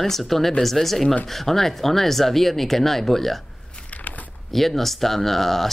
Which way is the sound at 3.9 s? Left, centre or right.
Left.